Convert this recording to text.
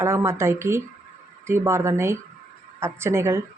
அழகம்மா தாய்க்கு தீபாரதனை அர்ச்சனைகள்.